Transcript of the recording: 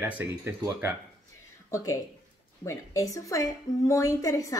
Seguiste tú acá? Ok, bueno, eso fue muy interesante.